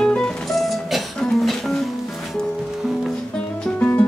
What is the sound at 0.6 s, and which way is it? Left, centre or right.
Music, centre.